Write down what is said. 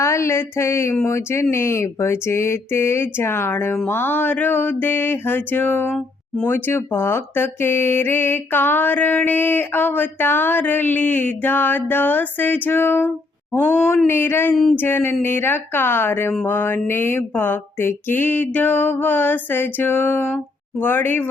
થઈ મુજને ભજે તે જાણ મારો દેહ જો. મુજ ભક્ત કેરે કારણે અવતાર લીધા 10 જો. હું નિરંજન નિરાકાર, મને ભક્ત કીધો વસજો. વળી.